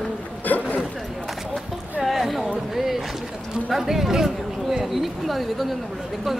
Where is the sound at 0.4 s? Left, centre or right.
Left.